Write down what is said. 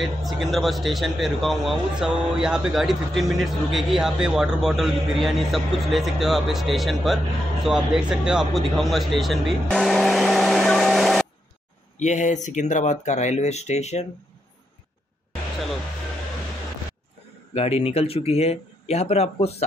Secunderabad station पे रुका हुआ हूँ। सो यहाँ पे गाड़ी 15 मिनट्स रुकेगी। यहाँ पे वाटर बॉटल, बिरयानी सब कुछ ले सकते हो आप स्टेशन पर। सो आप देख सकते हो, आपको दिखाऊंगा स्टेशन भी। यह है सिकंदराबाद का रेलवे स्टेशन। चलो गाड़ी निकल चुकी है। यहाँ पर आपको।